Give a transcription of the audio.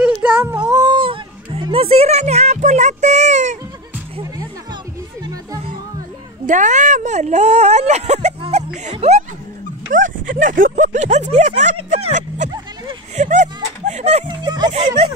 Dam, oh. Nasira ni Apple, ate. Dam, ala, ala. Nagulat siya.